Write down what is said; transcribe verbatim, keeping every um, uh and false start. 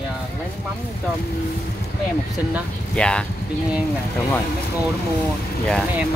Lấy nước mắm cho mấy em học sinh đó. Dạ. Đi ngang nè. Đúng rồi. Mấy cô đó mua. Dạ. Mấy em.